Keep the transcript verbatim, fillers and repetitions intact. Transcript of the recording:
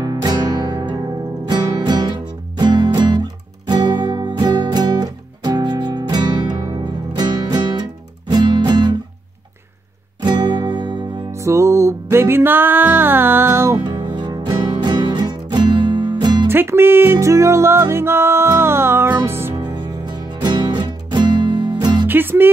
So baby now, take me into your loving arms. Kiss me.